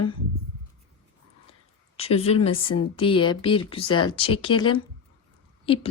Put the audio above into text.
Çözülmesin diye bir güzel çekelim.